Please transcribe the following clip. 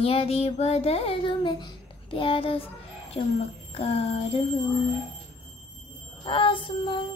यदि बदल मैं तो प्यारा चमत्कार हूँ। आसमान।